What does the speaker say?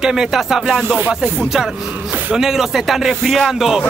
¿Qué me estás hablando? Vas a escuchar. Los negros se están resfriando.